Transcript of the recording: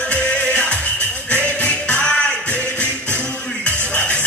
Baby, ai, baby, ui.